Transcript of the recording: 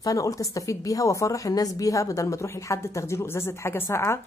فأنا قلت استفيد بيها وافرح الناس بيها بدل ما تروحي لحد تاخدي له إزازة حاجة ساقعه.